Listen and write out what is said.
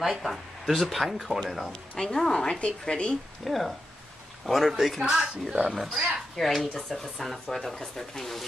Like them. There's a pine cone in them. I know, aren't they pretty? Yeah. I wonder if they can see it on this. Here, I need to set this on the floor though, because they're kind of